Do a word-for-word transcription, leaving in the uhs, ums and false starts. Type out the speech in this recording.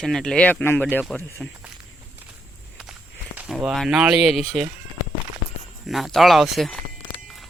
એટલે એક number decoration. હવે આ નાળિયેરી છે ના તળાવ છે.